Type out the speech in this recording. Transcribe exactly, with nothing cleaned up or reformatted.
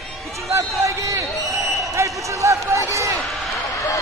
Put your left leg in. Hey, put your left leg in.